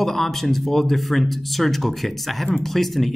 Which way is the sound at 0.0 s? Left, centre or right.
Centre.